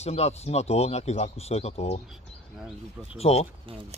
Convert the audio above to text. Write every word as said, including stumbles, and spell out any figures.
Jsem dát s nima to, nějaký zákusek a to. Ne, jdu pracovat. Co? Ne, jdu.